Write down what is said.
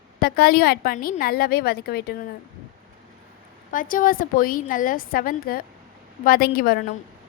தக்காளியும் ஆட் பண்ணி நல்லாவே வதக்க விட்டுருங்க. பச்சை வாசம் போய் நல்லா செவந்து வதங்கி வரணும்.